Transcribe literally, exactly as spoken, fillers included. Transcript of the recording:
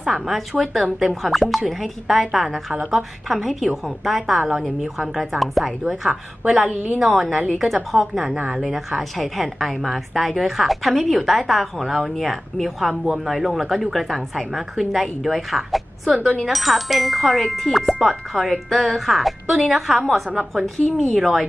สามารถช่วยเติมเต็มความชุ่มชื้นให้ที่ใต้ตานะคะ แล้วก็ทำให้ผิวของใต้ตาเราเนี่ยมีความกระจ่างใสด้วยค่ะ เวลาลิลลี่นอนนะลิลลี่ก็จะพอกหนาๆเลยนะคะ ใช้แทน eye mask ได้ด้วยค่ะทำให้ผิวใต้ตาของเราเนี่ยมีความบวมน้อยลง แล้วก็ดูกระจ่างใสมากขึ้นได้อีกด้วยค่ะ ส่วนตัวนี้นะคะเป็น corrective spot corrector ค่ะ ตัวนี้นะคะเหมาะสำหรับคนที่มีรอย